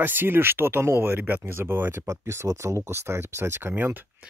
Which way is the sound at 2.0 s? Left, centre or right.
Right.